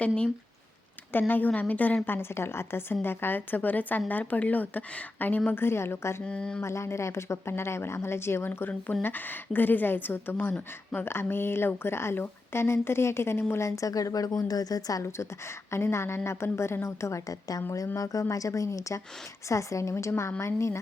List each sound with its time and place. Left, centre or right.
1.3 s a woman's voice: left
2.0 s a woman's voice: left
6.2 s a sound: centre
6.6 s speech: left
15.7 s speech: left